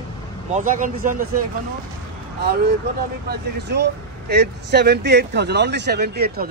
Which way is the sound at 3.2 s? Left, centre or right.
Right.